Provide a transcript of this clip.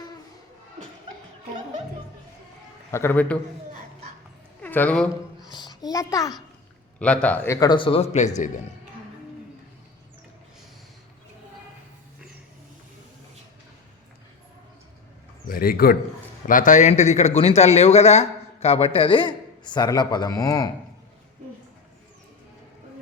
అక్కడ పెట్టు, చదువు. లత. లత ఎక్కడ వస్తుందో ప్లేస్ చేయదాన్ని. Very good. లత ఏంటిది? ఇక్కడ గుణింతాలు లేవు కదా, కాబట్టి అది సరళ పదము.